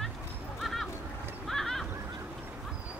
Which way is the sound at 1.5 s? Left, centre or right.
Centre.